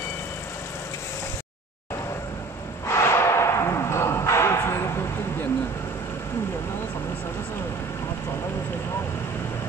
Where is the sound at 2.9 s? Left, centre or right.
Left.